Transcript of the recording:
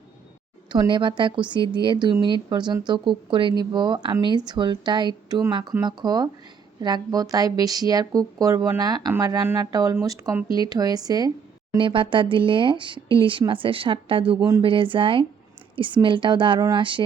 ধনে পাতা কুচি দিয়ে 2 মিনিট পর্যন্ত কুক করে নিব। আমি ঝোলটা একটু মাখো মাখো রাখবো, তাই বেশি আর কুক করব না। আমার রান্নাটা অলমোস্ট কমপ্লিট হয়েছে। ধনে পাতা দিলে ইলিশ মাছের স্বাদটা দুগুণ বেড়ে যায়, স্মেলটাও দারুণ আসে।